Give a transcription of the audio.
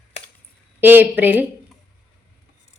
April.